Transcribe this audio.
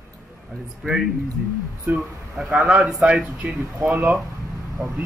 And it's very easy. So I can now decide to change the color of this.